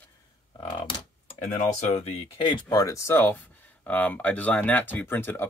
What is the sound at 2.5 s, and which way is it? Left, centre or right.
Speech, left.